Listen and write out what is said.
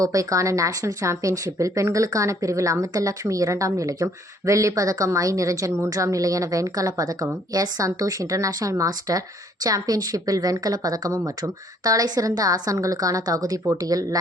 கோப்பைக்கான நேஷனல் சாம்பியன்ஷிப்பில் பெண்களுக்கான பிரிவில் அமிர்தலட்சுமி இரண்டாம் நிலையும், வெள்ளிப் பதக்கம் ஐ. நிரஞ்சன் மூன்றாம் நிலையென வெண்கலப் பதக்கமும், S. Santhosh international master சாம்பியன்ஷிப்பில் வெண்கலப் பதக்கமும் மற்றும் தலைசிறந்த ஆசான்களுக்கான தகுதிப் போட்டியில்.